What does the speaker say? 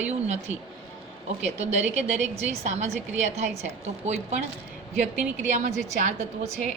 નથી? ઓકે, તો દરેકે દરેક જે સામાજિક ક્રિયા થાય છે, તો કોઈ પણ વ્યક્તિની ક્રિયામાં જે ચાર તત્વો છે.